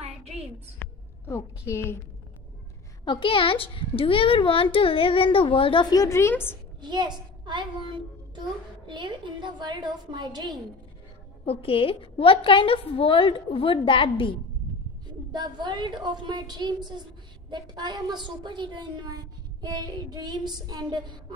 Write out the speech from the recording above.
My dreams. Okay. Okay, Ansh, do you ever want to live in the world of your dreams? Yes, I want to live in the world of my dream. Okay, what kind of world would that be? The world of my dreams is that I am a superhero in my dreams and